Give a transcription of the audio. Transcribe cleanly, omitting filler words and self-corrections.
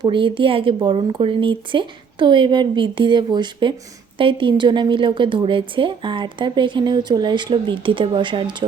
পরিয়ে দিয়ে আগে বরণ করে নিচ্ছে। তো এবার বৃদ্ধিতে বসবে, তাই তিনজনা মিলে ওকে ধরেছে। আর তারপর এখানেও চলে আসলো বৃদ্ধিতে বসার জন্য।